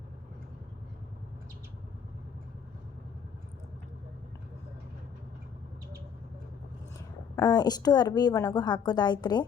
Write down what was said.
ಇಷ್ಟು ಅರ್ಬಿ ಒಣಗು ಹಾಕೋದಾಯ್ತು ರೀ.